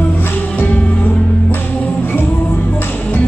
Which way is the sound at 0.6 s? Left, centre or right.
Left.